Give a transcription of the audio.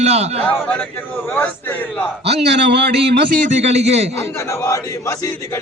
ಇಲ್ಲ. ಅಂಗನವಾಡಿ ಮಸೀದಿಗಳಿಗೆ.